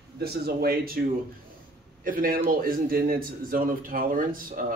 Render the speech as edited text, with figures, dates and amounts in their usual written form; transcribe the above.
This is a way to, if an animal isn't in its zone of tolerance,